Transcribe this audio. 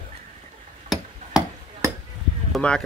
We maken